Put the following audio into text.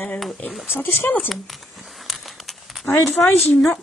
it looks like a skeleton. I advise you not